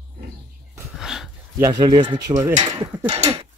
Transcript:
Я железный человек.